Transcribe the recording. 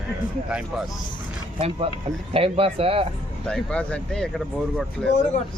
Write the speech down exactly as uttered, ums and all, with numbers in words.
Time pass. Time pass అంటే time పాసా? Time pass అంటే ఇక్కడ బోర్ కొట్టలేదు.